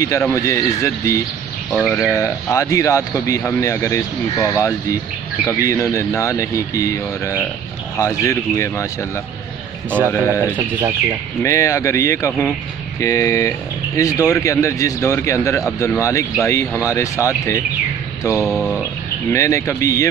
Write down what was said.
तरह मुझे इज़्ज़त दी और आधी रात को भी हमने अगर इनको आवाज़ दी तो कभी इन्होंने ना नहीं की और हाजिर हुए माशाअल्लाह। और मैं अगर ये कहूँ कि इस दौर के अंदर, जिस दौर के अंदर अब्दुल मालिक भाई हमारे साथ थे, तो मैंने कभी ये।